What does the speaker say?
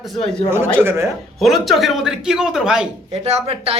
ভাই জোড়াটা ভাই। হলুদ চোখের ভাইয়া। হলুদ চোখের মধ্যে কি কবুতর ভাই? এটা আপনার।